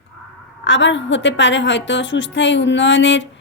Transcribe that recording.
আবার হতে পারে হয়তো সুস্থায়ী উন্নয়নের।